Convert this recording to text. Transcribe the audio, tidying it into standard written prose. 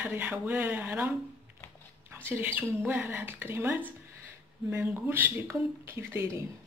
الريحة واعرة، عرفتي ريحتهم واعرة هاد الكريمات، ما نقولش لكم كيف دايرين.